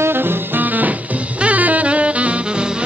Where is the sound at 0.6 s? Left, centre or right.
Right.